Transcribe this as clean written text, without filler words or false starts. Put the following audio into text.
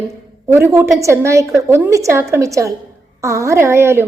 ഒരു കൂട്ടം ചെന്നായ്ക്കൾ ഒന്നിച്ചാക്രമിച്ചാൽ ആരായാലും.